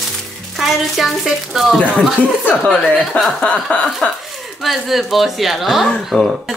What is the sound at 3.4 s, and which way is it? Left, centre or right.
Chuckle, centre.